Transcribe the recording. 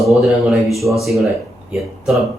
സഹോദരങ്ങളെ, വിശ്വാസികളെ, എത്ര